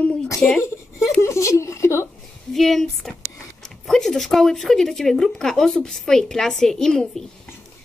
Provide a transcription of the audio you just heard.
Więc tak. Wchodzisz do szkoły, przychodzi do ciebie grupka osób z swojej klasy i mówi.